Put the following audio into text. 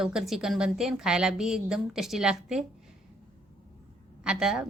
लवकर चिकन बनते आणि खायला बी एकदम टेस्टी लागते. आता.